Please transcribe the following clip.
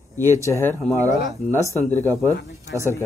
ये जहर हमारा नस तंत्रिका पर असर करता।